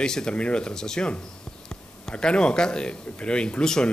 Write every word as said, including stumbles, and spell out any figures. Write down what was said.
Ahí se terminó la transacción. Acá no, acá, eh, pero incluso en